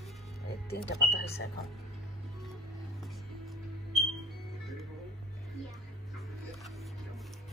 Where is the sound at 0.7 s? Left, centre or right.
Left.